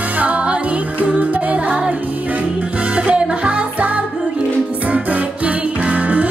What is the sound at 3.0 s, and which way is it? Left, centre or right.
Music, right.